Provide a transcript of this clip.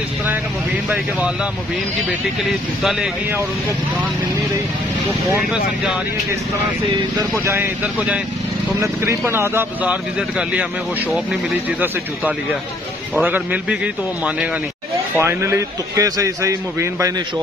इस तरह है कि मुबीन भाई के वालदा मुबीन की बेटी के लिए जूता ले गई हैं और उनको दुकान मिल नहीं रही। वो फ़ोन पे समझा रही है कि इस तरह से इधर को जाएं, इधर को जाएं। तो हमने तकरीबन आधा बाज़ार विज़िट कर लिया, हमें वो शॉप नहीं मिली जिधर से जूता लिया, और अगर मिल भी गई तो वो मानेगा नहीं। फाइनली तुक्के से ही सही मुबीन भाई ने शॉप।